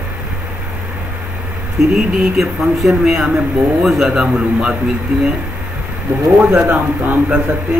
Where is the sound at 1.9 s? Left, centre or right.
Centre.